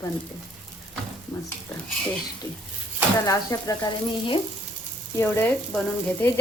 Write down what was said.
बनते मस्त टेस्टी. चला, अशा प्रकारे मी हे एवढे बनवून घेते.